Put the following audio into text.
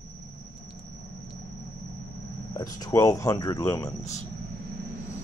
That's 1200 lumens.